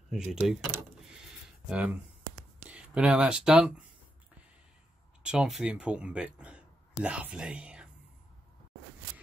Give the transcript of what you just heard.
As you do. But now that's done, time for the important bit. Lovely.